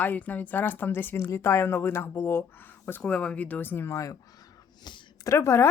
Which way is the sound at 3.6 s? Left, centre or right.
Left.